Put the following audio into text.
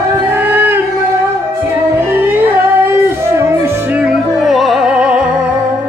请你爱相信我。